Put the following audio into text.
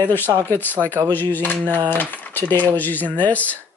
Other sockets, like I was using today, I was using this.